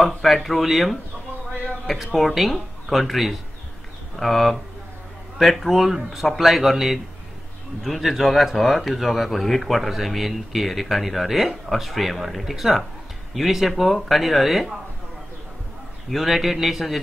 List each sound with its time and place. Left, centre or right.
0.0 s speech: centre
2.1 s speech: centre
16.1 s speech: centre